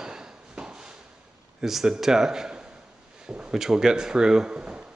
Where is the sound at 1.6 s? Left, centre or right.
Centre.